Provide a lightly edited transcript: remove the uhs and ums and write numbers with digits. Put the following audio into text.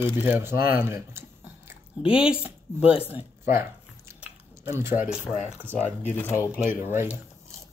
Be having slime in it. This busting. Fire. Let me try this fry, because I can get this whole plate of rice.